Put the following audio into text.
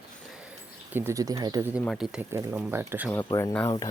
কিন্তু যদি হাঁড়িটা যদি মাটি থেকে লম্বা একটা সময় পরে না ওঠানো।